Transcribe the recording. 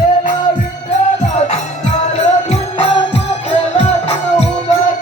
विठ्ठलाची.